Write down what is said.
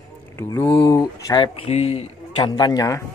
Dulu saya beli jantannya.